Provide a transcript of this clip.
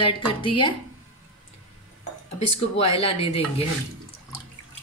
Add कर दी है। अब इसको बॉयल आने देंगे हम।